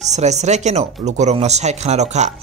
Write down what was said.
Srai srai kheno lukurokno sai khna rwkha.